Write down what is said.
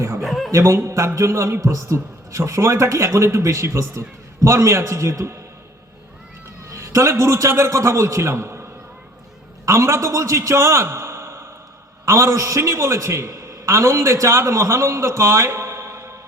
হবে এবং তার জন্য আমি প্রস্তুত, সবসময় থাকি, এখন একটু বেশি প্রস্তুত, ফর্মে আছি যেহেতু। তাহলে গুরুচাঁদের কথা বলছিলাম, আমরা তো বলছি চাঁদ। আমার অশ্বিনী বলেছে আনন্দে চাঁদ মহানন্দ কয়।